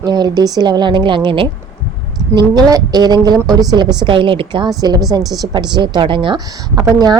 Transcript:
LDC ലെവലാണെങ്കിൽ അങ്ങനെ. നിങ്ങൾ ഏതെങ്കിലും ഒരു സിലബസ് കയ്യിലെടുക്കുക, ആ സിലബസ് അനുസരിച്ച് പഠിച്ച് തുടങ്ങുക. അപ്പം ഞാൻ